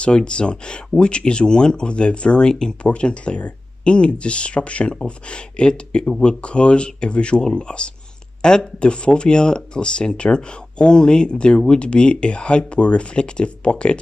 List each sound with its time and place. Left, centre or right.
0.0 s speech: left